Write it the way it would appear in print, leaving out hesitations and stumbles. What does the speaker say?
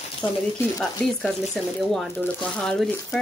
So I keep back these because I say I want to look a haul with it first.